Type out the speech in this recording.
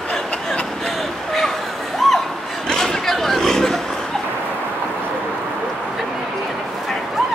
That was a good one.